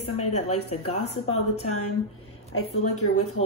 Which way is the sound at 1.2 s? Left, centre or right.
Left.